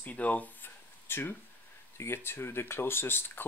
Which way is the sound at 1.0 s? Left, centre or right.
Left.